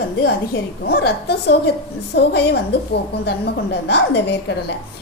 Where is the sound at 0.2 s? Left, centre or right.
Left.